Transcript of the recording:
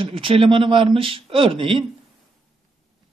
3 elemanı varmış. Örneğin.